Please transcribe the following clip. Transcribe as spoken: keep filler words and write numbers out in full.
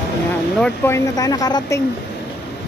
Ayan, North Point na tayo nakarating.